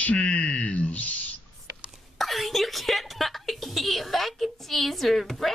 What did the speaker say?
Cheese. You cannot eat mac and cheese for breakfast.